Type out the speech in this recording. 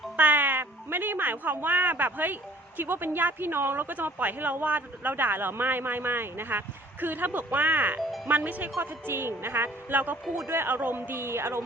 แต่ไม่ได้หมายความว่าแบบเฮ้ยคิดว่าเป็นญาติพี่น้องแล้วก็จะมาปล่อยให้เราว่าเราด่าเหรอไม่ไม่ไม่นะคะ คือถ้าบอกว่ามันไม่ใช่ข้อเท็จจริงนะคะ เราก็พูดด้วยอารมณ์ดีอารมณ์